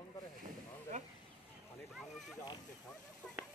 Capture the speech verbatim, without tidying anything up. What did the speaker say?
खाली धान होती।